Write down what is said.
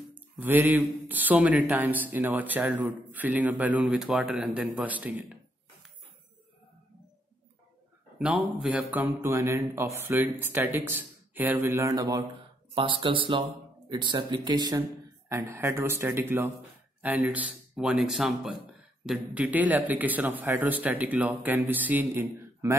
very so many times in our childhood, filling a balloon with water and then bursting it. Now we have come to an end of fluid statics. Here we learned about Pascal's law, its application, and hydrostatic law and its one example. The detailed application of hydrostatic law can be seen in